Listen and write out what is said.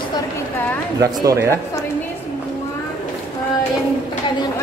Store kita. Drugstore ya. Drugstore ini semua yang terkait dengan.